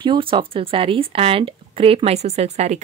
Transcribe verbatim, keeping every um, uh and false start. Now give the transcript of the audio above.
Pure soft silk sarees and crepe Mysore silk saree.